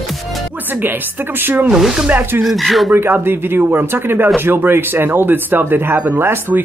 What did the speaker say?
What's up guys, TechUp here, and welcome back to the jailbreak update video where I'm talking about jailbreaks and all that stuff that happened last week.